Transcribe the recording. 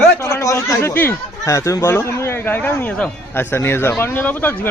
বলতেছে কি? হ্যাঁ, তুমি বলো। তুমি এই গাড়িটা নিয়ে যাও। আচ্ছা, নিয়ে যাও। নিয়ে যাবো। তার।